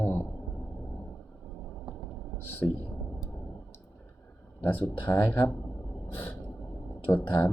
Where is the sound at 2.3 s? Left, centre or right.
Left.